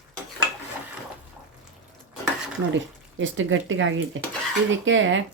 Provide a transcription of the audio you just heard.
ನೋಡಿ ಎಷ್ಟು ಗಟ್ಟಿಗಾಗಿದೆ. ಇದಕ್ಕೆ.